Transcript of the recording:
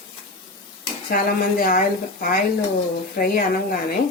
చాలామంది oil fry అనగానే.